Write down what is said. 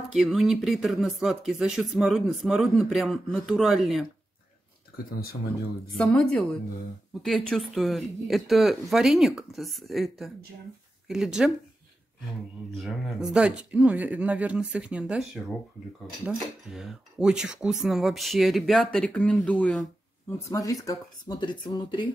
Но не приторно сладкий, за счет смородины. Смородина прям натуральная. Так это она сама делает. Сама делает? Да. Вот я чувствую, это вареник, это? Джем. Или джем? Ну, джем, наверное. Сдать, ну, наверное, с ихним, да? Сироп или как? Да? Да. Очень вкусно вообще. Ребята, рекомендую. Вот смотрите, как смотрится внутри.